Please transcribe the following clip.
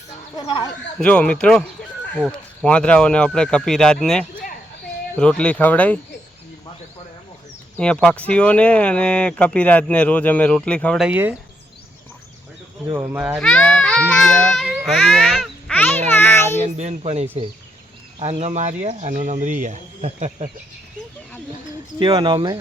જો મિત્રો, વાંદરાઓને આપણે કપિરાજને રોટલી ખવડાવી. અહીંયા પક્ષીઓને અને કપિરાજને રોજ અમે રોટલી ખવડાવીએ. જો અમારા આર્યા, દિવ્યા, ભવ્ય અને અમારા આર્યન બેનપણી છે. આનું નામ આર્યા, આનું નામ રિયા. કેવો નામ હે?